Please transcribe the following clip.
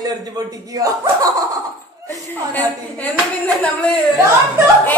എറിഞ്ഞ് പൊട്ടിക്കുക. എന്ന് പിന്നെ നമ്മള്.